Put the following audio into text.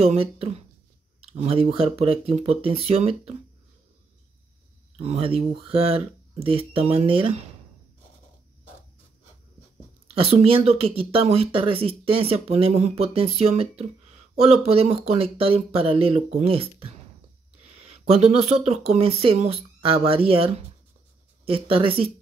Vamos a dibujar por aquí un potenciómetro. Vamos a dibujar de esta manera. Asumiendo que quitamos esta resistencia, ponemos un potenciómetro o lo podemos conectar en paralelo con esta. Cuando nosotros comencemos a variar esta resistencia,